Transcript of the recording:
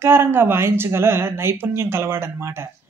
చమత్కారంగా వాయించగల నైపుణ్యం కలవాడనమాట.